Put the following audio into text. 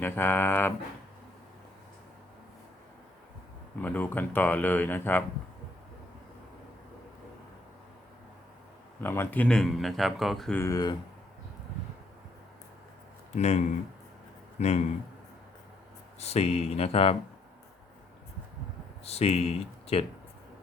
นะครับ มาดูกันต่อเลยนะครับ รางวัลที่1นะครับก็คือ 1 1 4นะครับ 4 7